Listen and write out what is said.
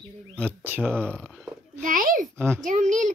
अच्छा। गाइस, जब हमने।